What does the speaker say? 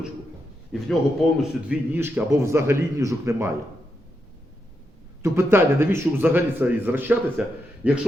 І в нього повністю дві ніжки або взагалі ніжок немає. То питання, навіщо взагалі це ізращатися, якщо